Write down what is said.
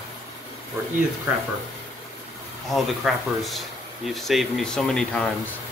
Or Edith Crapper. All the crappers. You've saved me so many times.